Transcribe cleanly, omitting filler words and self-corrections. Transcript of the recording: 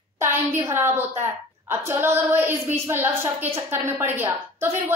Time भी खराब होता है। अब चलो अगर वो इस बीच में लव शव के चक्कर में पड़ गया तो फिर वो